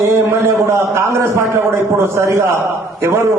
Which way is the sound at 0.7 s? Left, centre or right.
Right.